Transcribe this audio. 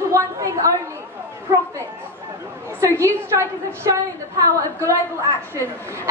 One thing only, profit. So youth strikers have shown the power of global action.